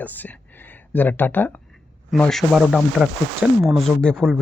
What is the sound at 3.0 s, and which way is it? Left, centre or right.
Speech, centre.